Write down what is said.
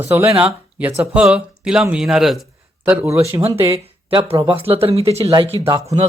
फसवलंय ना, याचं फळ तिला मिळणारच. तर उर्वशी म्हणते, त्या प्रभासला तर मी त्याची लायकी दाखवूनच.